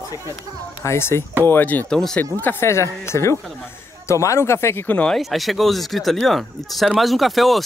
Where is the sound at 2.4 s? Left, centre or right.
Left.